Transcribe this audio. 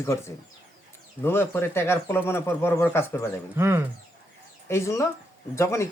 করছেন, লোভে পরে টাকার প্রলোভনের পর বড় বড় কাজ করবা যাবেন। এই জন্য যখনই।